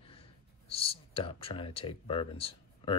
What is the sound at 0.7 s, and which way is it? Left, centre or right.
Speech, centre.